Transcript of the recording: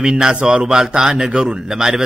የሚናዘው አሉባልታ ነገሩን ለማድበ።